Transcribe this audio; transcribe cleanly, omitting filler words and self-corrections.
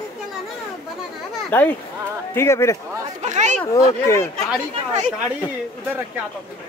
दाई ठीक है फिर, ओके। गाड़ी उधर रख के आता हूँ।